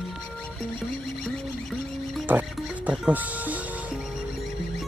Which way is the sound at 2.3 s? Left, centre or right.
Centre.